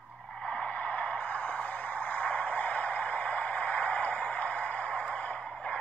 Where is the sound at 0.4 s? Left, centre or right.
Left.